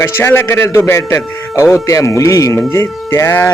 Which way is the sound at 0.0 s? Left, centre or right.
Left.